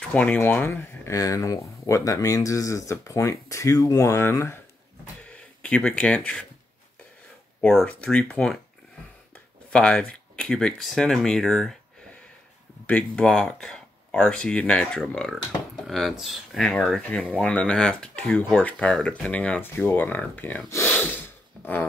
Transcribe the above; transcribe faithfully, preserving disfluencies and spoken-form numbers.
twenty-one, and what that means is it's a point two one cubic inch or three point five cubic centimeter big block R C nitro motor. That's anywhere between one and a half to two horsepower depending on fuel and R P M. Um,